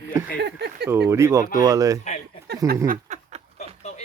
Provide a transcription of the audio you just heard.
โอ้รีบออกตัวเลย ใช่